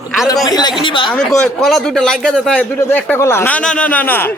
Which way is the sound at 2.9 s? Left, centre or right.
Left.